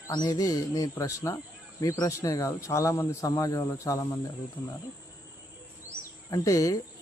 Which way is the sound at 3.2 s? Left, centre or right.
Left.